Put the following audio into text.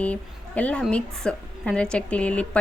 ಎಲ್ಲ ಮಿಕ್ಸ್, ಅಂದರೆ ಚಕ್ಲಿ.